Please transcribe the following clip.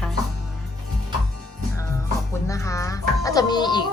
ขอบคุณนะคะน่าจะมีอีก